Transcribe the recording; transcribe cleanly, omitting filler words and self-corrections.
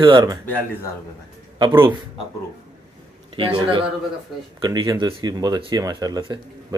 हज़ार में? 42,000 रुपये में। अप्रूव? अप्रूव। ठीक हो गया। 65,000 रुपये का फ्रेश। कंडीशन तो इसकी बहुत अच्छी है माशाल्लाह से।